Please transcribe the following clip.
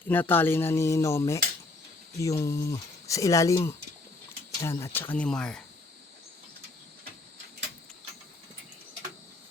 Tinatali na ni Nome yung sa ilalim. Yan, at saka ni Mar.